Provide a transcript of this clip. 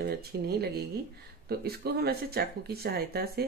अच्छी नहीं लगेगी। तो इसको हम ऐसे चाकू की सहायता से।